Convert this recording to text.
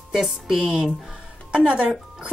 This being another